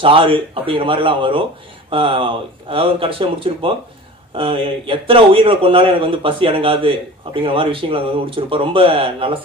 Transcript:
சாறு அப்படிங்கிற மாதிரிலாம் வரும். அதாவது கடைசியாக முடிச்சிருப்போம், எத்தனை உயிர்களை கொன்னாலும் எனக்கு வந்து பசி அடங்காது அப்படிங்கிற மாதிரி விஷயங்களை வந்து முடிச்சிருப்போம். ரொம்ப நல்ல.